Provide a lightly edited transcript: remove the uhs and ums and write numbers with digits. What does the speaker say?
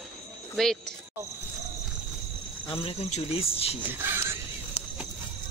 Wait. আমরা এখন চলে এসেছি।